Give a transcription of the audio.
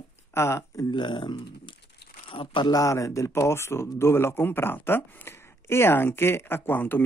a parlare del posto dove l'ho comprata e anche a quanto mi